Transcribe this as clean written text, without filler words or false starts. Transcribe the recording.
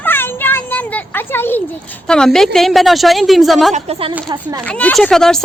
Önce annem de aşağı inecek. Tamam, bekleyin, ben aşağı indiğim zaman Şapka sende mi kalsın ben? 3'e kadar.